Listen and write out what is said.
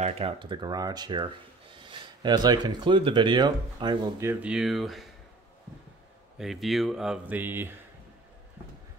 Back out to the garage here. As I conclude the video, I will give you a view of the